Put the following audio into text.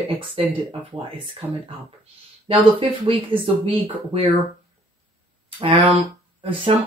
Extended of what is coming up. Now, the fifth week is the week where some